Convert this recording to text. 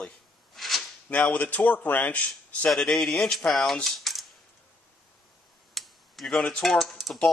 Now with a torque wrench set at 80 inch-pounds, you're going to torque the bolt.